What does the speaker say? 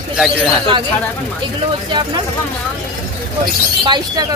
লাইটের, হ্যাঁ। লাগে। এগুলো হচ্ছে আপনার 22 টাকা।